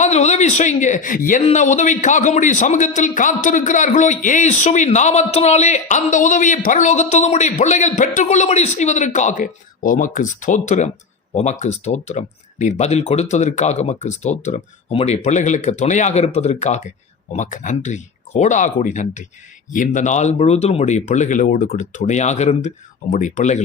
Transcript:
உதவி செய்யுங்க. என்ன உதவிக்காக உம்முடைய சமூகத்தில் காத்திருக்கிறார்களோ, இயேசுவின் நாமத்தினாலே அந்த உதவியை பரலோகத்தில் உம்முடைய பிள்ளைகள் பெற்றுக்கொள்ளும்படி செய்வதற்காக உமக்கு ஸ்தோத்திரம், உமக்கு ஸ்தோத்திரம். நீர் பதில் கொடுத்ததற்காக உமக்கு ஸ்தோத்திரம். உம்முடைய பிள்ளைகளுக்கு துணையாக இருப்பதற்காக உமக்கு நன்றி, கோடா கோடி நன்றி. இந்த நாள் முழுவதும் உம்முடைய பிள்ளைகளோடு கூட துணையாக இருந்து உம்முடைய பிள்ளைகள்.